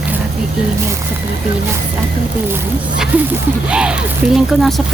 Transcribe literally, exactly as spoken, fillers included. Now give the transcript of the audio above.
Grabe init sa Pilipinas. Ah, Pilipinas. Feeling ko nasa.